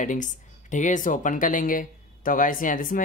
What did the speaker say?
Settings, ठीक है, इसे ओपन कर लेंगे। तो गाइस यहाँ इसमें।